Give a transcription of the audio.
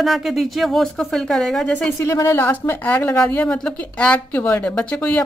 बना के दीजिए, वो उसको फिल करेगा। जैसे इसीलिए मैंने लास्ट में एग लगा दिया, मतलब कि एग के वर्ड है, बच्चे को ये।